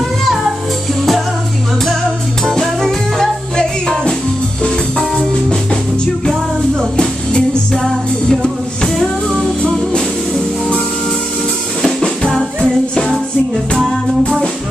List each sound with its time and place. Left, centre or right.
2.4 s music: centre
6.8 s music: centre
11.8 s music: centre